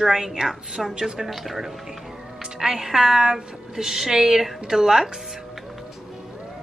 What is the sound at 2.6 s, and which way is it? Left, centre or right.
A woman's voice, centre.